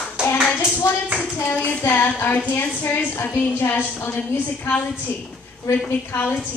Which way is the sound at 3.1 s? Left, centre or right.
Left.